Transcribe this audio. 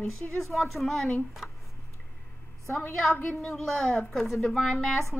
She just wants your money. Some of y'all get new love because the divine masculine.